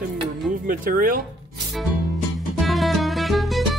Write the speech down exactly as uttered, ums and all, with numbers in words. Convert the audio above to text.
And remove material.